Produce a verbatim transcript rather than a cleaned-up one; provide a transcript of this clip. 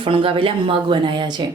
ફણગાવેલા મગ બનાવ્યા છે.